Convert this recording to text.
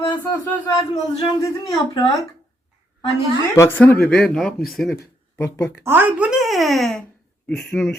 Ben sana söz verdim, alacağım dedim Yaprak. Anneciğim. Baksana bebeğe ne yapmış Zeynep. Bak bak. Ay bu ne? Üstünü.